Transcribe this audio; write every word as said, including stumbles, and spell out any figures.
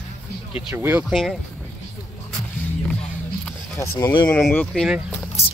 Get your wheel cleaner. Got some aluminum wheel cleaner.